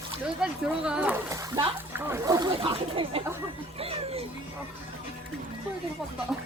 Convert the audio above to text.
여기까지 들어가. 나? 코에 들어갔다.